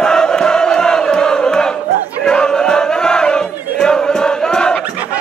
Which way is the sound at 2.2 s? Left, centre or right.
Centre.